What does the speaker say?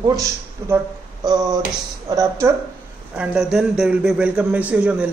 Inputs to that this adapter, and then there will be a welcome message on the.